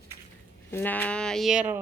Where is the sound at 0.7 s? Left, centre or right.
Centre.